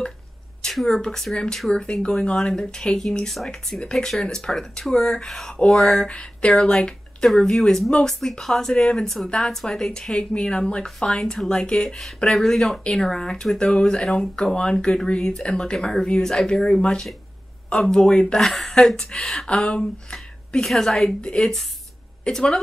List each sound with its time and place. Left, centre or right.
0.6 s speech: centre
21.0 s a woman's voice: centre